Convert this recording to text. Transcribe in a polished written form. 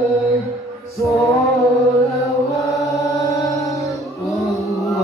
Salawatullah.